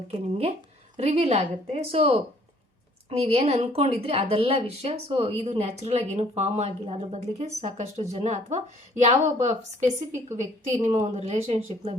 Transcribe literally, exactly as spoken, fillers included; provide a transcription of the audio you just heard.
ನಿಮಗೆ ರಿವೀಲ್ ಆಗುತ್ತೆ. ಸೊ ನೀವೇನು ಅಂದ್ಕೊಂಡಿದ್ರಿ ಅದೆಲ್ಲ ವಿಷಯ. ಸೊ ಇದು ನ್ಯಾಚುರಲ್ ಆಗಿ ಏನು ಫಾರ್ಮ್ ಆಗಿಲ್ಲ. ಅದ್ರ ಬದಲಿಗೆ ಸಾಕಷ್ಟು ಜನ ಅಥವಾ ಯಾವ ಒಬ್ಬ ಸ್ಪೆಸಿಫಿಕ್ ವ್ಯಕ್ತಿ ನಿಮ್ಮ ಒಂದು ರಿಲೇಷನ್ಶಿಪ್ನ.